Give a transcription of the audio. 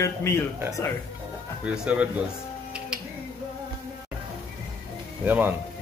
Meal. Sorry. We'll see how it goes. Yeah, man.